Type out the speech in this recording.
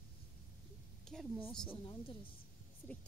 Qué hermoso. Das ist ein anderes.